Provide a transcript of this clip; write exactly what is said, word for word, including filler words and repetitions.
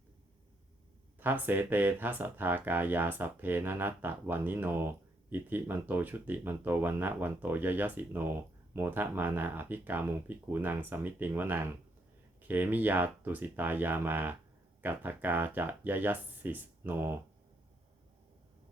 Dasete dasadhā kāyā sabbe nānattavaṇṇino, iddhimanto jutimanto vaṇṇavanto yasassino, modamānā abhikkāmuṃ bhikkhūnaṃ samitiṃ vanaṃ. Khemiyā tusitā yāmā kaṭṭhakā ca yasassino.